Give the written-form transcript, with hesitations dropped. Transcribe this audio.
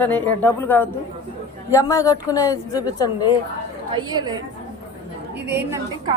డబ్బులు కావద్దు, ఈ అమ్మాయి కట్టుకునే చూపించండి. అయ్యేలే. ఇదేంటంటే.